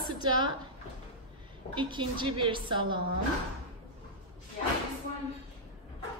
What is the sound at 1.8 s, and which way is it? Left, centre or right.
Speech, centre.